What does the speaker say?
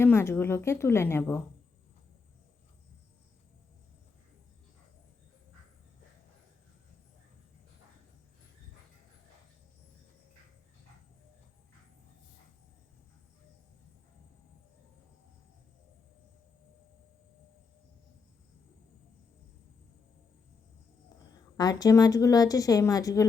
মাছগুলোকে তুলে নেব। আর যে মাছগুলো আছে সেই মাছগুলো।